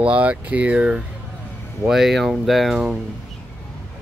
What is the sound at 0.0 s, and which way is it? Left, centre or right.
Speech, centre.